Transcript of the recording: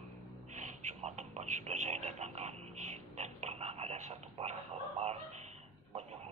Semua tempat sudah saya datangkan, dan pernah ada satu paranormal menyuruh.